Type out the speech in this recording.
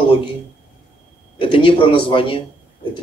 Это не про название, это